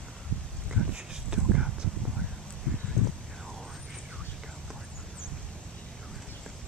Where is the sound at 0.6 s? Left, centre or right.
Centre.